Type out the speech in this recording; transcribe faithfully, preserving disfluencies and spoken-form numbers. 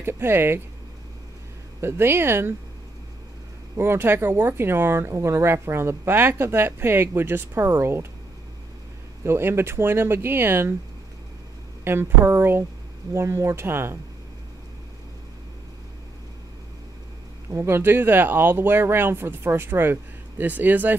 Peg. But then we're gonna take our working yarn and we're gonna wrap around the back of that peg we just purled, go in between them again, and purl one more time. And we're gonna do that all the way around for the first row. This is a